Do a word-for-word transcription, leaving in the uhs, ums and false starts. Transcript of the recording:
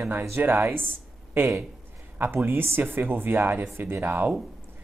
Penais Gerais é a Polícia Ferroviária Federal,